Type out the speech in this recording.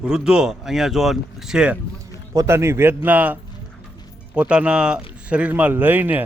વૃદ્ધો અહીંયા જો છે, પોતાની વેદના પોતાના શરીરમાં લઈને.